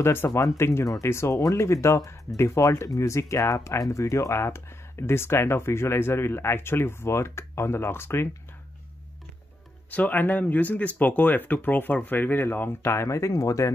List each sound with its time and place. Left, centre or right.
0.0 s speech: left
9.8 s speech: left